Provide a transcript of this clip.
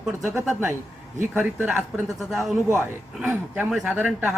जगतच नाही. ही खरी तर आजपर्यंतचा अनुभव आहे. त्यामुळे साधारणतः.